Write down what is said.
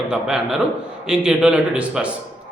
అబ్బాయి అన్నారు. ఇంకెటో అటు డిస్పర్స్.